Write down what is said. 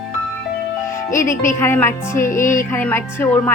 এই দেখবে এখানে মারছে, এই এখানে মারছে, ওর মা।